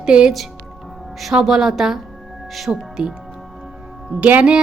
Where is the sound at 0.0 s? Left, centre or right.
Right.